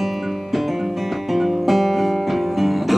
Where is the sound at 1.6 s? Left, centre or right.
Centre.